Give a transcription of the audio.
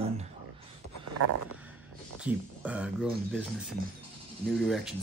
Keep growing the business in new directions.